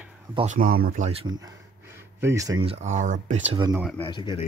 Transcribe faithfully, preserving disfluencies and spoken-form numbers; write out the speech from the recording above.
A bottom arm replacement. These things are a bit of a nightmare to get in.